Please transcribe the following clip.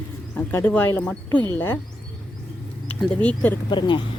கடுவாயில் மட்டும் இல்லை, அந்த வீக்கம் இருக்குது பாருங்க.